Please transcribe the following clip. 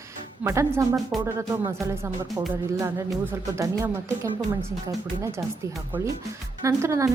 Mutton sambar powder ಅಥವಾ ಮಸಾಲೆ sambar powder ಇಲ್ಲ ಅಂದರೆ ನೀವು ಸ್ವಲ್ಪ ಧನಿಯಾ ಮತ್ತು ಕೆಂಪು ಮೆಣಸಿನ್ಕಾಯಿ ಪುಡಿನ ಜಾಸ್ತಿ ಹಾಕ್ಕೊಳ್ಳಿ. ನಂತರ ನಾನು.